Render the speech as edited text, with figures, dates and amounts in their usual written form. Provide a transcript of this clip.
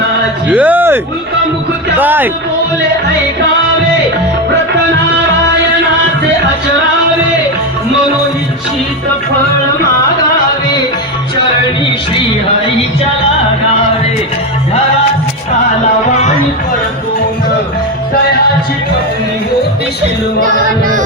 ए! काय? बोले ऐकावे, व्रत नारायणाचे आचरावे, मनोइच्छित फळ मागावे, चरणी श्री हरीच्या लागावे. घरात काला वाणी परतून, तयाची पत्नी होती शिलवान.